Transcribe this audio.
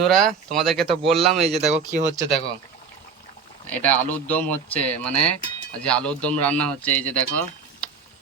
বন্ধুরা, তোমাদেরকে তো বললাম, এই যে দেখো কি হচ্ছে, দেখো এটা আলুর দম হচ্ছে, মানে আজ আলুর দম রান্না হচ্ছে। এই যে দেখো।